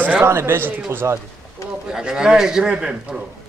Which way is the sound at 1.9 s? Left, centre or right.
Centre.